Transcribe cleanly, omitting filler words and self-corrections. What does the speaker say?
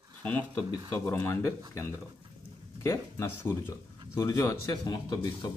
সমস্ত বিশ্ব ব্রহ্মাণ্ডের কেন্দ্র। কে না সূর্য। সূর্য হচ্ছে সমস্ত বিশ্ব।